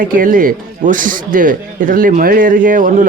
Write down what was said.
ಇಲಾಖೆಯಲ್ಲಿ ಘೋಷಿಸಿದ್ದೇವೆ. ಇದರಲ್ಲಿ ಮಹಿಳೆಯರಿಗೆ 1.